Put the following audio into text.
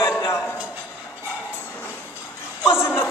Now. Wasn't.